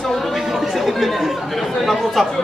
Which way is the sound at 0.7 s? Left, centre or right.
Centre.